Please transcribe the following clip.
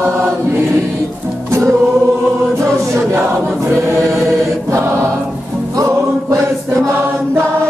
Giù, giù scendiamo in fretta, con queste mandalli.